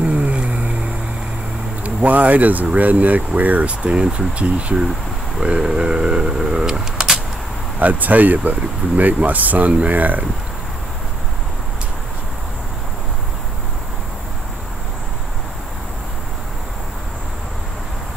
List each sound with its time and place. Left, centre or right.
0.0 s vehicle: right
2.0 s speech: right
5.4 s a sound: centre
7.8 s speech: right